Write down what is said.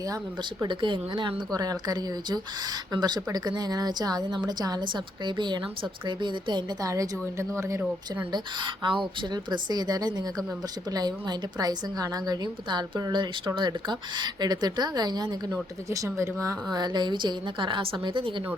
Membership എടുക്കുക എങ്ങനെയാണെന്ന് കുറേ ആൾക്കാർ ചോദിച്ചു. മെമ്പർഷിപ്പ് എടുക്കുന്നത് എങ്ങനെയാണെന്ന് വെച്ചാൽ ആദ്യം നമ്മുടെ ചാനൽ സബ്സ്ക്രൈബ് ചെയ്യണം. സബ്സ്ക്രൈബ് ചെയ്തിട്ട് അതിന്റെ താഴെ ജോയിന്റ് എന്ന് പറഞ്ഞൊരു ഓപ്ഷനുണ്ട്. ആ ഓപ്ഷനിൽ പ്രസ് ചെയ്താൽ നിങ്ങൾക്ക് മെമ്പർഷിപ്പ് ലൈവും അതിന്റെ പ്രൈസും കാണാൻ കഴിയും. താല്പര്യമുള്ള ഇഷ്ടമുള്ളത് എടുക്കാം. എടുത്തിട്ട് കഴിഞ്ഞാൽ നിങ്ങൾക്ക് നോട്ടിഫിക്കേഷൻ വരും. ആ ലൈവ് ചെയ്യുന്ന ആ സമയത്ത് നിങ്ങൾക്ക്.